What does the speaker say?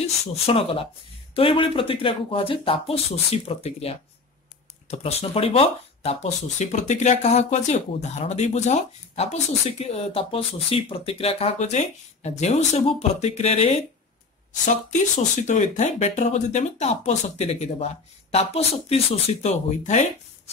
ଶୋଷଣ କଲା। ତ ଏଇଭଳି ପ୍ରତିକ୍ରିୟାକୁ କୁହାଯାଏ ତାପ ଶୋଷୀ ପ୍ରତିକ୍ରିୟା। ତ ପ୍ରଶ୍ନ ପଡିବ, ତାପ ଶୋଷୀ ପ୍ରତିକ୍ରିୟା କାହାକୁ କୁହାଯାଏ? ଏକ ଉଦାହରଣ ଦେଇ ବୁଝାଅ। ତାପ ଶୋଷୀ ପ୍ରତିକ୍ରିୟା କାହାକୁ କୁହାଯାଏ? ଯେଉଁ ସବୁ ପ୍ରତିକ୍ରିୟାରେ ଶକ୍ତି ଶୋଷିତ ହୋଇଥାଏ, ବେଟର ହବ ଯଦି ଆମେ ତାପ ଶକ୍ତି ଲେଖିଦେବା, ତାପ ଶକ୍ତି ଶୋଷିତ ହୋଇଥାଏ।